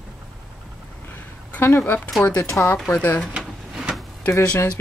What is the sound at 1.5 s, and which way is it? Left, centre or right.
Speech, left.